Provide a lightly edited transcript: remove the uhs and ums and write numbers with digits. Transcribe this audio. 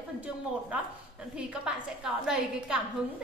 Phần chương 1 đó thì các bạn sẽ có đầy cái cảm hứng.